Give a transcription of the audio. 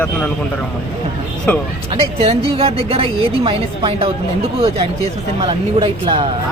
చేస్తున్నాను అనుకుంటారేమో. సో అంటే చిరంజీవి గారి దగ్గర ఏది మైనస్ పాయింట్ అవుతుంది? ఎందుకు ఆయన చేసిన సినిమాలు అన్ని కూడా ఇట్లా?